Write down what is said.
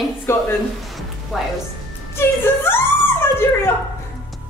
Scotland. Wales. Jesus! Nigeria!